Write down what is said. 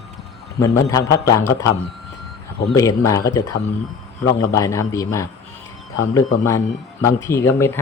เหมือนทางภาคกลางเขาทำ ผมไปเห็นมาก็จะทำร่องระบายน้ำดีมาก ความลึกประมาณบางที่ก็1.50 เมตร